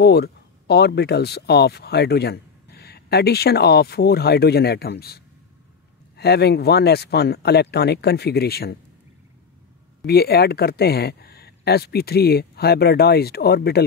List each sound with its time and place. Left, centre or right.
0.0 s speech: left
10.0 s speech: left